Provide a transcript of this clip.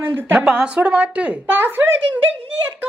Password mat. Password.